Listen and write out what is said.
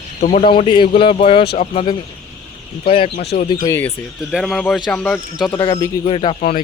তো মোটামুটি এগুলোর বয়স আপনাদের প্রায় 1 মাসের অধিক হয়ে গেছে। তো 1.5 মাস বয়সে আমরা যত টাকা বিক্রি করি এটা আপনারা অনেক।